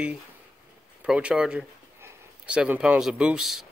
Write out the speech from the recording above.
ProCharger, 7 pounds of boost.